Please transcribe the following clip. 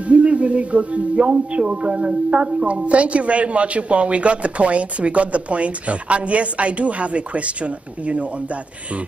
Really, really go to young children and start from... Thank you very much, Ukpong. We got the point. We got the point. Yeah. And yes, I do have a question, you know, on that.